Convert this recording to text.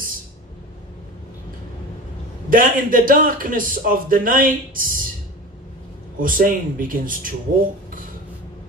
That in the darkness of the night, Hussein begins to walk.